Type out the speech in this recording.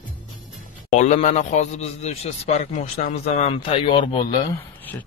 Bolalar, mana hozir bizda o'sha Spark mashinamiz ham tayyor bo'ldi. O'sha.